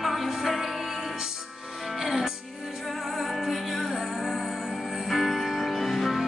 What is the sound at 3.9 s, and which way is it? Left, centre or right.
Music, centre.